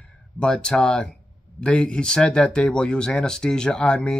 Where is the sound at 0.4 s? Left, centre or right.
Left.